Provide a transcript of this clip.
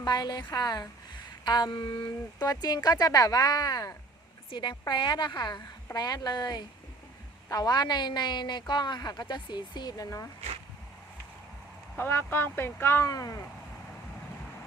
ใบเลยค่ะ ตัวจริงก็จะแบบว่าสีแดงแปรดอะค่ะ แปรดเลย แต่ว่าในกล้องอะค่ะ ก็จะสีซีดนะเนาะ เพราะว่ากล้องเป็นกล้อง